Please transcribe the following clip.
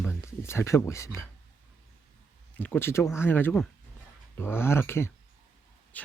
한번 살펴보겠습니다. 꽃이 조그만 해가지고 노랗게.